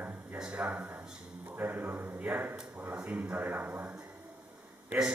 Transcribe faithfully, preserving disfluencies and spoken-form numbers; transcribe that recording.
Ya se lanzan, sin poderlo remediar, por la cinta de la muerte. Esa.